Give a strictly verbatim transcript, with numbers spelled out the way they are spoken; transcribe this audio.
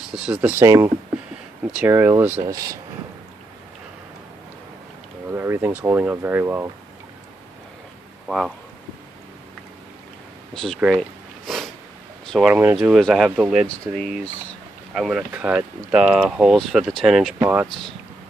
This is the same material as this. Um, everything's holding up very well. Wow. This is great. So what I'm gonna do is I have the lids to these. I'm gonna cut the holes for the ten inch pots.